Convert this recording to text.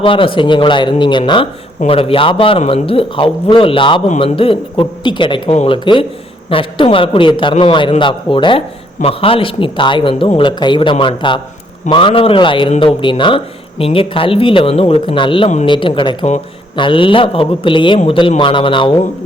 வியாபாரம் செஞ்சவங்களாக இருந்தீங்கன்னா உங்களோட வியாபாரம் வந்து அவ்வளோ லாபம் வந்து கொட்டி கிடைக்கும். உங்களுக்கு நஷ்டம் வரக்கூடிய தருணமாக இருந்தால் கூட மகாலட்சுமி தாய் வந்து உங்களை கைவிட மாட்டா. மாணவர்களாக இருந்தோம் அப்படின்னா நீங்கள் கல்வியில் வந்து உங்களுக்கு நல்ல முன்னேற்றம் கிடைக்கும். நல்ல வகுப்பிலேயே முதல் மாணவனாகவும்.